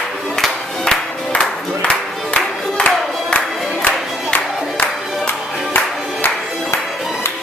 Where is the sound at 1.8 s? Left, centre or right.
Left.